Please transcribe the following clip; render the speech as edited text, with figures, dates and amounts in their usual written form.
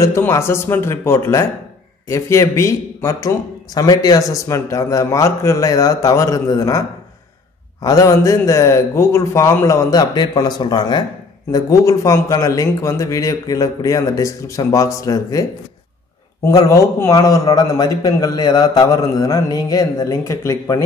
செலுத்தும் அசஸ்மெண்ட் ரிப்போர்ட்டில் FAB மற்றும் சமேட்டிவ் அசஸ்மெண்ட் அந்த மார்க்குகளில் ஏதாவது தவறு இருந்ததுன்னா அதை வந்து இந்த கூகுள் ஃபார்மில் வந்து அப்டேட் பண்ண சொல்கிறாங்க. இந்த கூகுள் ஃபார்முக்கான லிங்க் வந்து வீடியோ கீழே கூடிய அந்த டிஸ்கிரிப்ஷன் பாக்ஸில் இருக்குது. உங்கள் வகுப்பு மாணவர்களோட அந்த மதிப்பெண்களில் ஏதாவது தவறு இருந்ததுன்னா நீங்கள் இந்த லிங்கை கிளிக் பண்ணி.